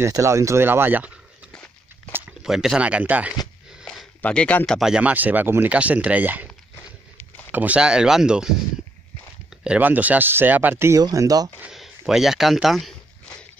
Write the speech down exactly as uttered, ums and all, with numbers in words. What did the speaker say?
De este lado, dentro de la valla, pues empiezan a cantar. ¿Para qué canta? Para llamarse, para comunicarse entre ellas. Como sea el bando, el bando se ha, se ha partido en dos, pues ellas cantan.